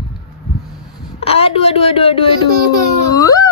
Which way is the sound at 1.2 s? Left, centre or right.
Left.